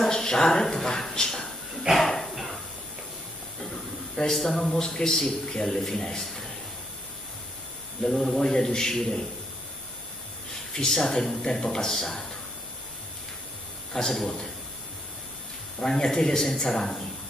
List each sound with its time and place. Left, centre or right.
0.0 s speech: centre
2.3 s dishes: centre
4.3 s a man's voice: centre
8.0 s a man's voice: centre
10.7 s a man's voice: centre
13.9 s a man's voice: centre
15.8 s a man's voice: centre